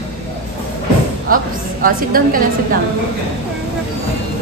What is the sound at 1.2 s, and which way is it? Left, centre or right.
A woman's voice, right.